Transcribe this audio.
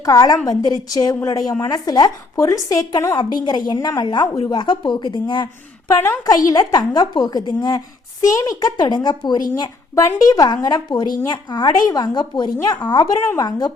காலம் வந்துருச்சு. உங்களுடைய மனசுல பொருள் சேர்க்கணும் அப்படிங்கிற எண்ணமெல்லாம் உருவாக போகுதுங்க. பணம் கையில தங்க போகுதுங்க. சேமிக்க தொடங்க போறீங்க. வண்டி வாங்கின போறீங்க, ஆடை வாங்க போறீங்க, ஆபரணம் வாங்க.